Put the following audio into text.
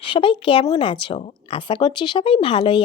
সবাই কেমন আছো? আশা করছি সবাই ভালোই।